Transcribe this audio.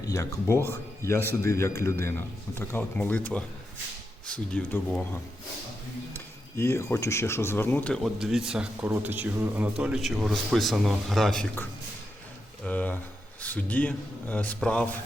Як Бог, я судив як людина. Отака от молитва суддів до Бога. І хочу ще що звернути. От дивіться, Коротич Ігорю Анатолійовичу розписано графік судді справ.